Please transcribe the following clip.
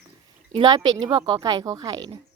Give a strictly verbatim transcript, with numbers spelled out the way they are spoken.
อีร้อยเป็นอยู่บ่กอไก่ขอไข่นะ